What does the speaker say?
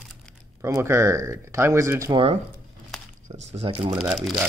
Promo card. Time Wizard Tomorrow. So that's the second one of that we got.